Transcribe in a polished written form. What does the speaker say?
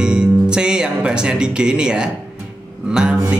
C yang bassnya di G ini ya. 6,